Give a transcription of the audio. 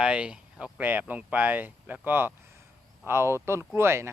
เอาแกลบลงไป แล้วก็ เอาต้นกล้วยนะ